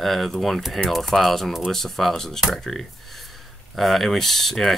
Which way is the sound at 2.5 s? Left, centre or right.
Centre.